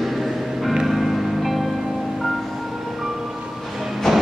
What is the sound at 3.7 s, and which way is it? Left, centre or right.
Train, centre.